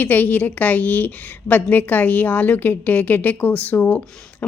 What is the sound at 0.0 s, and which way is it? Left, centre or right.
A woman's voice, left.